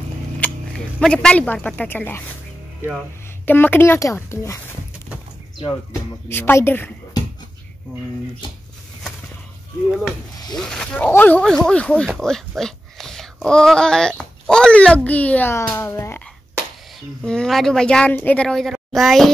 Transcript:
मुझे पहली बार पता चला है क्या कि मकड़ियाँ क्या होती हैं। क्या होती है मकड़ियाँ? स्पाइडर। ओए होए होए होए होए होए ओए ओ लगी। आज भाईजान इधर आओ, इधर। गाइस।